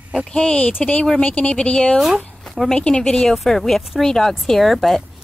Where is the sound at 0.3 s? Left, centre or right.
Centre.